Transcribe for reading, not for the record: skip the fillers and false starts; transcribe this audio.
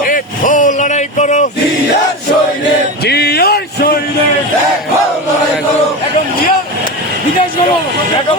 এক হও, লড়াই করো, জিয়ার সৈনিক। এখন জিয়া বিদেশ করো। এখন।